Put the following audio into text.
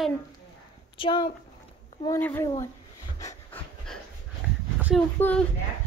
Jump. Come on, everyone.